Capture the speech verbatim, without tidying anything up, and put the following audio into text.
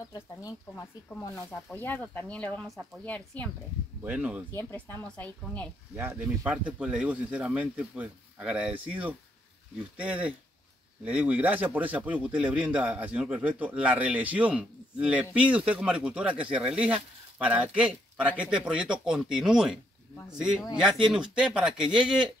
Nosotros también, como así como nos ha apoyado, también le vamos a apoyar siempre. Bueno. Siempre estamos ahí con él. Ya, de mi parte, pues le digo sinceramente, pues agradecido de ustedes. Le digo, y gracias por ese apoyo que usted le brinda al señor prefecto. La reelección. Sí. Le pide usted como agricultora que se reelija. ¿Para qué? Para que este proyecto continúe. ¿Sí? Ya tiene usted para que llegue.